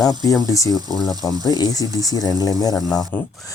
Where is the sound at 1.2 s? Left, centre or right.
Left.